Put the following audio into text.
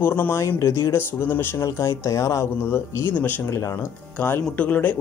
പൂർണ്ണമായും രതിയുടെ സുഖനിമിഷങ്ങൾക്കായി തയ്യാറാകുന്നത് ഈ നിമിഷങ്ങളിലാണ്. കാൽമുട്ടുകളുടെ